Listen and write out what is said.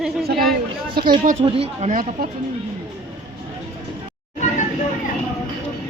सकाळी सकाळी 5 होती आणि आता 5 गेली.